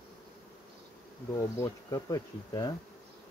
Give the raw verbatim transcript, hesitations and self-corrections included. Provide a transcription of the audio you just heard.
Două boci căpăcite.